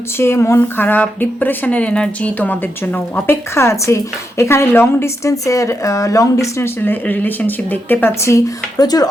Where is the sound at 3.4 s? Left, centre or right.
Left.